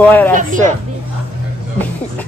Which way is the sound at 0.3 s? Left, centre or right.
Right.